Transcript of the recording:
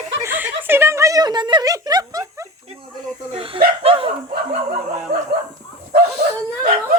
Sinangayon na ni Rina. Gumagalaw talaga. Maya maya.